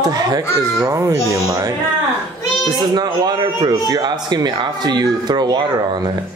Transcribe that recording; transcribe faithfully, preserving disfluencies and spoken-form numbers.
What the heck is wrong with you, Mike? This is not waterproof. You're asking me after you throw water on it.